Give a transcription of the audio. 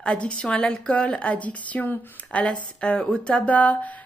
Addiction à l'alcool, addiction au tabac,